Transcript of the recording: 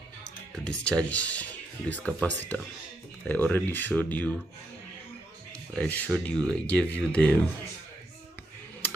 To discharge this capacitor. I already showed you, I gave you the